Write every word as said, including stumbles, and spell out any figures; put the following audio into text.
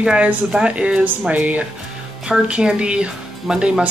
You guys, that is my hard candy Monday must.